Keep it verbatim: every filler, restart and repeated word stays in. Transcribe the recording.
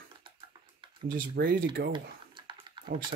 And just ready to go. How exciting.